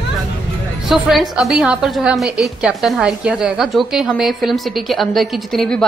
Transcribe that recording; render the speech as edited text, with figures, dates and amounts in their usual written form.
so friends, अभी यहाँ पर जो है हमें एक कैप्टन हायर किया जाएगा जो कि हमें फिल्म सिटी के अंदर की जितनी भी